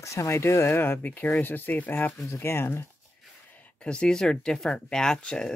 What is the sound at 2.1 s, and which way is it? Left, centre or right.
Speech, left.